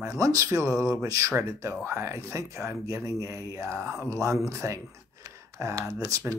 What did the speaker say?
My lungs feel a little bit shredded, though. I think I'm getting a lung thing that's been